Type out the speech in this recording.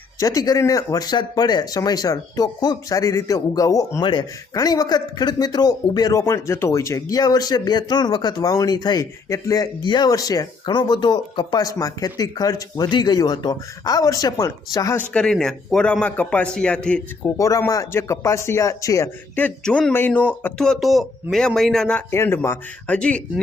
જેથી કરીને વરસાદ પડે સમયસર તો ખૂબ સારી રીતે ઉગાવો મળે. ઘણી વખત ખેડૂત મિત્રો ઉબેરો પણ જતો હોય છે. ગયા વર્ષે 2-3 વખત વાવણી થઈ એટલે ગયા વર્ષે ઘણો બધો કપાસમાં ખેતી ખર્ચ વધી ગયો હતો. આ વર્ષે પણ સાહસ કરીને કોરામાં જે કપાસિયા છે તે જૂન મહિનો અથવા તો મે મહિનાના એન્ડમાં હજી.